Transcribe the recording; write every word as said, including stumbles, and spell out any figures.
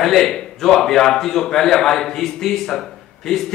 पहले जो अभ्यर्थी जो पहले हमारी फीस थी फीस।